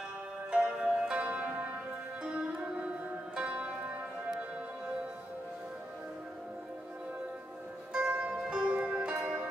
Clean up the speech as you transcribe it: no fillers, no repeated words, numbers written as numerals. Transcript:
(no speech)